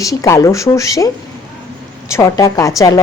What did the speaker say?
কালো সর্ষে, 6টা কাঁচা।